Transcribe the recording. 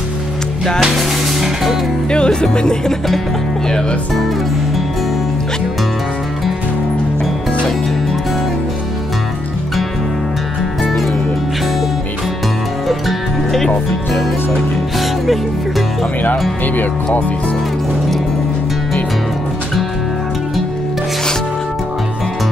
Dad. Oh, ew, there's a banana. Yeah, that's not good. Sidekick. It's literally like made for you. Coffee jelly sidekick. Made for you. I mean, maybe a coffee sidekick. Made for you.